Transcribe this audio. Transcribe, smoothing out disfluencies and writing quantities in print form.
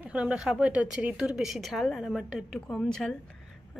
এখন আমরা খাবো। এটা হচ্ছে ঋতুর বেশি ঝাল আর আমারটা একটু কম ঝাল।